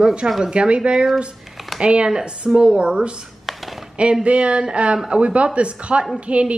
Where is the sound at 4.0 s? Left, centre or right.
Right.